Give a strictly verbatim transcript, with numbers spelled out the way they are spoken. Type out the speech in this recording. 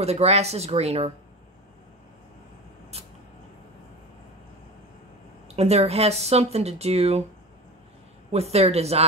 Where the grass is greener. And there has something to do with their desire.